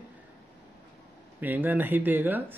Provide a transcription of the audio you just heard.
महंगा नहीं देगा।